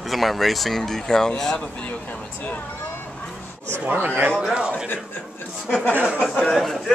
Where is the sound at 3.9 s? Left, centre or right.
Right.